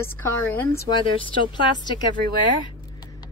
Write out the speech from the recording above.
This car in, it's why there's still plastic everywhere.